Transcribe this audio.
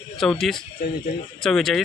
34. 44. 44.